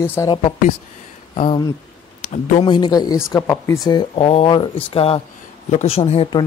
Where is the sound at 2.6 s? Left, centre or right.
Centre.